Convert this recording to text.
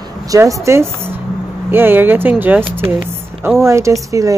Justice. Yeah, you're getting justice. Oh, I just feel like